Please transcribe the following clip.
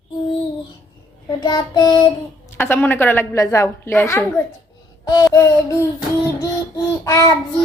E ওটাতে। আচ্ছা, মনে করা লাগবে না, যাও লে আসো। A B C D E F G.